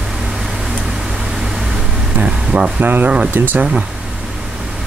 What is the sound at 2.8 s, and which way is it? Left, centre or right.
Speech, right.